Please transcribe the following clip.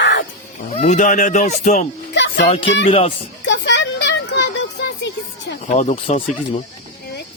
Bu da ne dostum? Sakin biraz. Kafandan K98 çak. K98 mi? Evet.